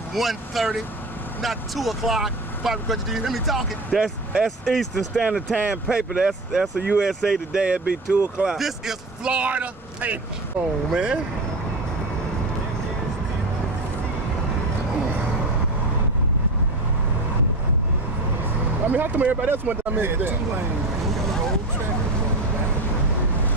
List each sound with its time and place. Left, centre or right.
0.1 s speech: centre
5.1 s speech: centre
8.5 s speech: centre
9.2 s speech: right
10.9 s speech: centre
18.9 s speech: right